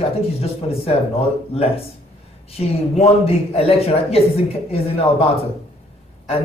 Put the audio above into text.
I think she's just 27 or less. She won the election. Yes, it's in Alberta. And